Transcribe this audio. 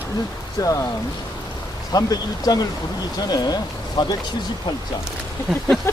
1장 301장을 부르기 전에 478장.